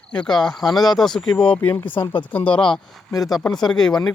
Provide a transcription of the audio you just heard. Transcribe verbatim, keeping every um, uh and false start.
ఈ యొక్క అన్నదాత సుఖీభవ పిఎం కిసాన్ పథకం ద్వారా మీరు తప్పనిసరిగా ఇవన్నీ.